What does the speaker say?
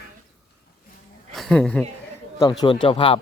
ต้องชวนเจ้าภาพ